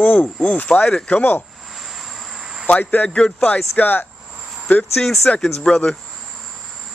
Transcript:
Ooh, ooh, fight it. Come on. Fight that good fight, Scott. 15 seconds, brother.